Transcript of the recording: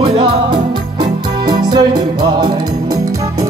Olhar, sei que vai.